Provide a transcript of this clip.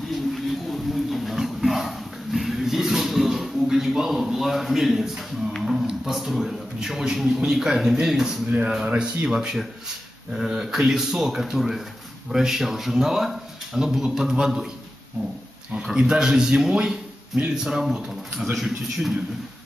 Недалеко вот мой дом находится. Здесь вот у Ганнибала была мельница построена. Причем очень уникальная мельница для России вообще. Колесо, которое вращало жернова, оно было под водой. О, а как? И даже зимой мельница работала. А за счет течения, да?